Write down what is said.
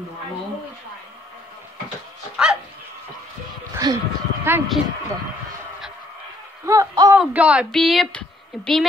Normal. I get the. Oh god, beep. Beam.